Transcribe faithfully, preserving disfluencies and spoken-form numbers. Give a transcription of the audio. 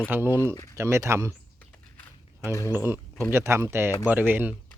ทางนู้นจะไม่ทำ ทางทางนู้นผมจะทำแต่บริเวณ